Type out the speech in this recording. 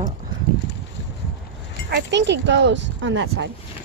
I think it goes on that side.